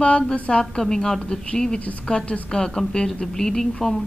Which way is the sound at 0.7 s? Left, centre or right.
Centre.